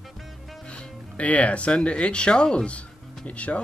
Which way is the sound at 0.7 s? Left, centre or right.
Left.